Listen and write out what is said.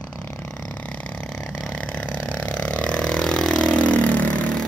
(no speech)